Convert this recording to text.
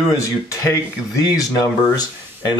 Is you take these numbers and